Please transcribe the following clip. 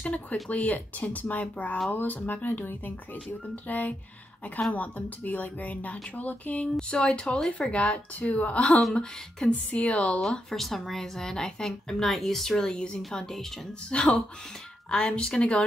Just gonna quickly tint my brows. I'm not gonna do anything crazy with them today. I kind of want them to be like very natural looking. So I totally forgot to conceal for some reason. I think I'm not used to really using foundation. So I'm just gonna go